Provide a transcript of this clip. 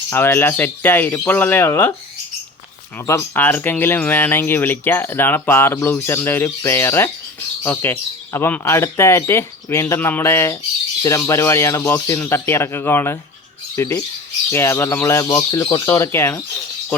അവരെല്ലാം സെറ്റായി ഇരിപ്പുള്ളതേ ഉള്ളൂ. അപ്പം ആർക്കെങ്കിലും വേണമെങ്കിൽ വിളിക്കുക. ഇതാണ് പാർ ബ്ലൂ ഫിഷറിന്റെ ഒരു പെയർ. ഓക്കെ, അപ്പം അടുത്തായിട്ട് വീണ്ടും നമ്മുടെ സ്ഥിരം പരിപാടിയാണ്, ബോക്സിൽ നിന്ന് തട്ടിയിറക്കമാണ് സ്ഥിതി. ഓക്കെ, അപ്പം നമ്മൾ ബോക്സിൽ കൊട്ട് കൊടുക്കുകയാണ്.